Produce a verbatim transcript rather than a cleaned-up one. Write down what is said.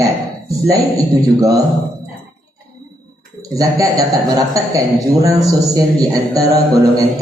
Selain itu juga, zakat dapat merapatkan jurang sosial di antara golongan.